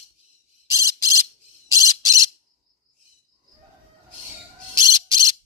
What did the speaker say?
(no speech)